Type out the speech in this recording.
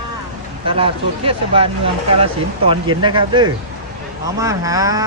ตลาดสดเทศบาลเมืองกาฬสินธุ์ตอนเย็นนะครับเด้อ เอามาหา